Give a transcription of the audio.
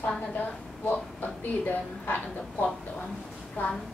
Plant ada work peti dan hide the pot that one plant.